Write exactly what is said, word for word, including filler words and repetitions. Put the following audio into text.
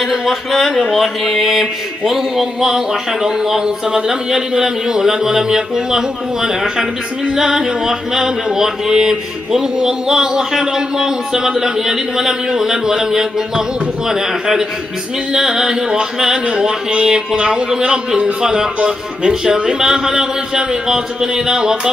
الرحمن الرحيم. قل هو الله أحد الله الصمد لم يلد ولم يولد ولم يكن له كفوا أحد. بسم الله الرحمن الرحيم. قل هو الله أحد الله الصمد لم يلد ولم يولد ولم يكن له كفوا أحد. بسم الله الرحمن الرحيم. قل أعوذ برب الفلق من شر ما خلق من شر غاسق إذا وقب.